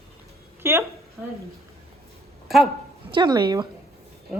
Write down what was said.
ક્યાં? ખાવ. ચાલ લઈ આવ્યા.